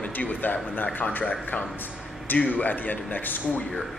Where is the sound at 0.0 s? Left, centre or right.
Left.